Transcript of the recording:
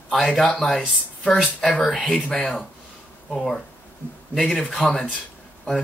I got my first ever hate mail or negative comment on a